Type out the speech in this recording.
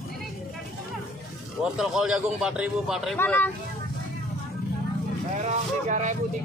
Wortel kol jagung 4.000, 4.000. Mana? Terong 3.000.